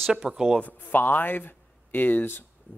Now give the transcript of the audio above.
Reciprocal of 5 is